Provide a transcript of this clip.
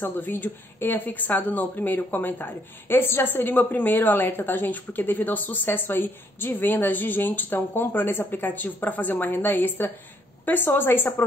Do vídeo e é fixado no primeiro comentário. Esse já seria meu primeiro alerta, tá, gente? Porque devido ao sucesso aí de vendas de gente estão comprando esse aplicativo para fazer uma renda extra, pessoas aí se